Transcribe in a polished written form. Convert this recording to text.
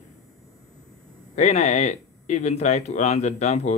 When I even try to run the dump of